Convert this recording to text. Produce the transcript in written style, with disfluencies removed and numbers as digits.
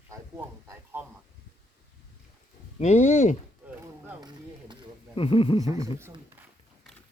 สายพ่วงสายคอมอ่ะ นี่ เออเมื่อกี้เห็นอยู่แบบ สายส้ม